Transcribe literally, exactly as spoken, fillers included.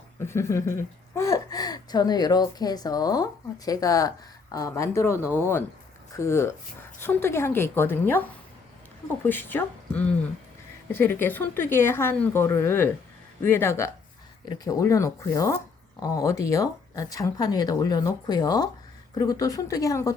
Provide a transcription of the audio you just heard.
저는 이렇게 해서 제가 어, 만들어 놓은 그 손뜨개 한 게 있거든요. 한번 보시죠. 음. 그래서 이렇게 손뜨개 한 거를 위에다가 이렇게 올려놓고요. 어, 어디요? 장판 위에다 올려놓고요. 그리고 또 손뜨개 한 것.